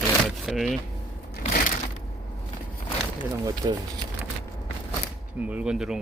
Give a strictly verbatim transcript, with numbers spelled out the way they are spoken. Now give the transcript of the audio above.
이런 것들, 이런 것들 지금 물건 들어온.